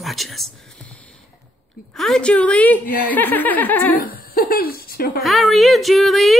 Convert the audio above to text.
Watching us. Hi, Julie. Yeah, sure. How are you, Julie?